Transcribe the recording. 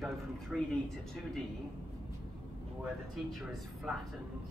Go from 3D to 2D, where the teacher is flattened.